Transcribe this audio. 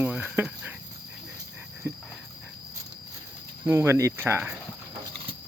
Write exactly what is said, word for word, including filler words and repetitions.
หมู่เพิ่นอิจฉา